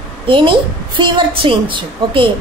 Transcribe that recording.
Any fever change, okay.